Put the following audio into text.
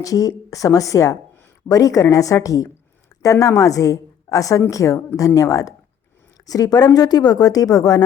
समस्या बरी करण्यासाठी त्यांना माझे असंख्य धन्यवाद. श्री परमज्योती भगवती भगवान.